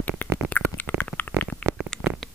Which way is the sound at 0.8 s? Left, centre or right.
Left.